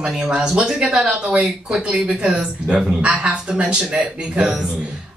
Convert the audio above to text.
Money and Violence. We'll just get that out the way quickly because Definitely. I have to mention it because Definitely.